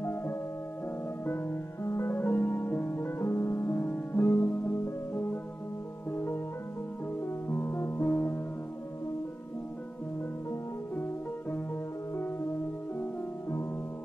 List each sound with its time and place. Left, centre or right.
0.0 s music: left
7.4 s music: left